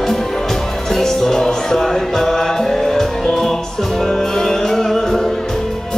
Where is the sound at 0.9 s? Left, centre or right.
Centre.